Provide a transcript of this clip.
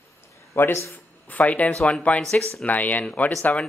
What is 5 times 1.6? 9. What is 7